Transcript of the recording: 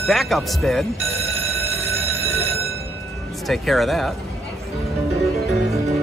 Backup spin. Let's take care of that.